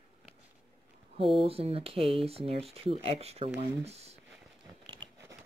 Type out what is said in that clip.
Holes in the case, and there's two extra ones.